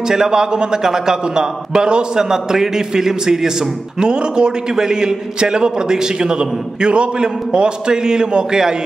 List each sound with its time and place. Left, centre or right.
0.1 s a man's voice: right